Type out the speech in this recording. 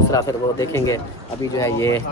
दूसरा फिर वो देखेंगे। अभी जो है ये।